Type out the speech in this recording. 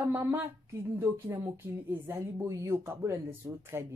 Mama, kindoki na mokili ezali, boyoka, bolanda solo très bien.